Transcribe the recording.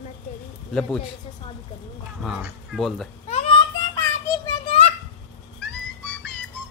ले पूछ। शादी कर लूंगा। हाँ बोल दे।